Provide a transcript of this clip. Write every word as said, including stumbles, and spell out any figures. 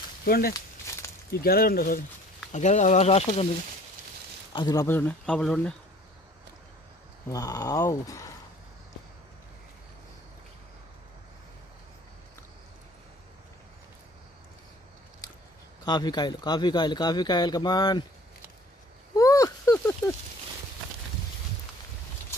చూడండి ఈ గ్యారేజ్ ఉండే చూడండి, ఆ గ్యారేజ్ హాస్పిటల్ ఉంది, అది లోపల చూడండి, లోపల చూడండి. వావ్, కాఫీ కాయలు, కాఫీ కాయలు, కాఫీ కాయలు, కమాన్.